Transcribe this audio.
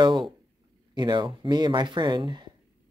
So, you know, me and my friend